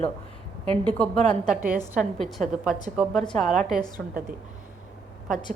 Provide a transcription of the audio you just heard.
ఎండు కొబ్బరి అంత టేస్ట్ అనిపించదు, పచ్చి కొబ్బరి చాలా టేస్ట్ ఉంటుంది. పచ్చి.